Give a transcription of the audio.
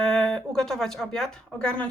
Ugotować obiad, ogarnąć.